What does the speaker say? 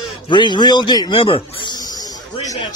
Breathe real deep, remember. Breathe.